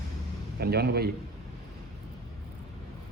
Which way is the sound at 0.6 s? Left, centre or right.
Right.